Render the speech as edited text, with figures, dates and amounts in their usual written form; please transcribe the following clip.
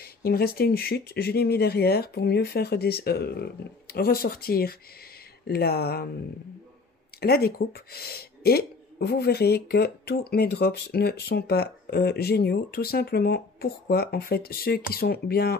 Il me restait une chute, je l'ai mis derrière pour mieux faire ressortir la découpe. Et vous verrez que tous mes drops ne sont pas géniaux. Tout simplement pourquoi? En fait, ceux qui sont bien